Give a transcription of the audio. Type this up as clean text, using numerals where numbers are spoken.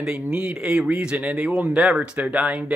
And they need a reason, and they will never to their dying day.